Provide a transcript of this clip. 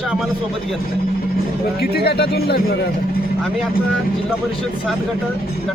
आम्हाला सोबत घेत नाही. पण किती गटातून लढणार आहे आता? आम्ही आता जिल्हा परिषद 7 गट.